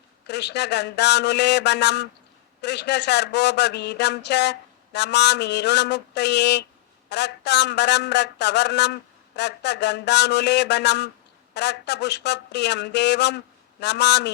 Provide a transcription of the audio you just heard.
கிருஷ்ணகந்தானுலேபனம் கிருஷ்ண சர்வோபவீதம் ச நமாமி ருணமுக்தயே. ரக்தாம்பரம் ரக்தவர்ணம் ரக்தகந்தானுலேபனம் ரக்தபுஷ்பப்ரியம் தேவம் நமாமி.